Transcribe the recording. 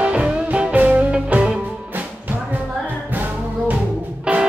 Turn your lamp down low.